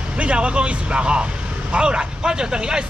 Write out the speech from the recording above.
你听我讲意思啦吼。好来，我就等于爱。